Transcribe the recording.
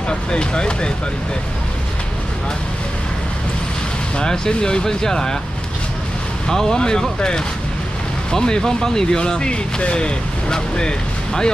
10块、11块、12块，来，来，先留一份下来啊。好，王美凤，王美凤帮你留了。 4块、6块，还有。